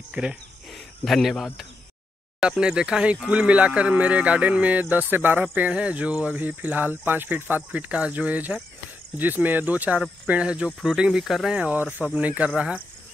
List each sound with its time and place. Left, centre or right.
0.1 s speech: centre
0.7 s cricket: centre
2.4 s speech: centre; by 5.7 s right
5.7 s speech: centre
11.1 s speech: centre
11.5 s speech: right